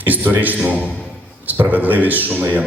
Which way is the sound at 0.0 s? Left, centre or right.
Right.